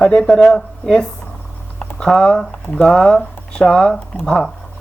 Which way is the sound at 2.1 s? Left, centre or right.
Centre.